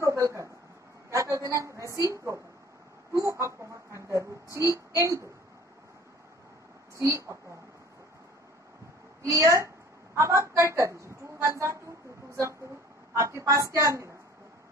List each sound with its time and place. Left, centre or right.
0.0 s a sound: right
1.1 s speech: right
7.0 s speech: right
9.2 s speech: right
13.1 s speech: right